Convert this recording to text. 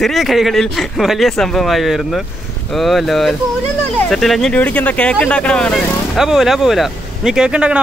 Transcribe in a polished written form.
ചെറിയ കൈകളിൽ വലിയ സംഭവമായി വരുന്നു. ഓ ലോൽ സെറ്റിൽ. ഇനി ഡ്യൂട്ടിക്ക് എന്താ കേക്ക് ഉണ്ടാക്കണ വേണത്? ആ പോവില്ല, പോവില്ല. നീ കേക്ക് ഉണ്ടാക്കണ.